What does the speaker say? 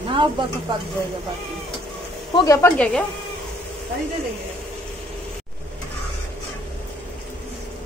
हाँ, पक जाएगा बाकी। हो गया, पक गया क्या? पानी दे देंगे।